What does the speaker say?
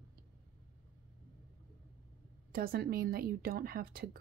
Doesn't mean that you don't have to